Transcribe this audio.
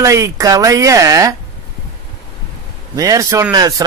களைய மேற் சொன்ன.